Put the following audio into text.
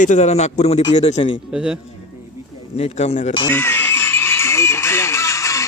इथं जरा नागपूरमध्ये प्रियदर्शनी. कसं? नीट काम नाही करता.